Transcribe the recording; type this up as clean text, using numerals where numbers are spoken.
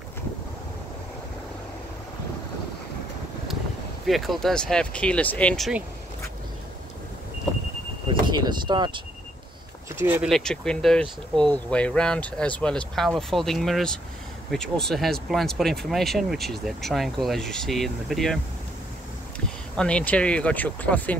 Vehicle does have keyless entry with keyless start. You do have electric windows all the way around, as well as power folding mirrors, which also has blind spot information, which is that triangle as you see in the video. On the interior, you've got your cloth.